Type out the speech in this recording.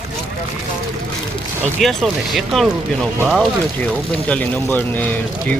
1191 રૂપિયાનો ભાવ થયો છે 39 નંબરને.